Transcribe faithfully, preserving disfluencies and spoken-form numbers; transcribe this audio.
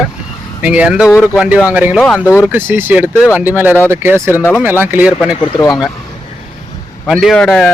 நீங்கள் எந்த ஊருக்கு வண்டி வாங்குறீங்களோ அந்த ஊருக்கு சிசி எடுத்து வண்டி மேலே ஏதாவது கேஸ் இருந்தாலும் எல்லாம் கிளியர் பண்ணி கொடுத்துருவாங்க. வண்டியோட.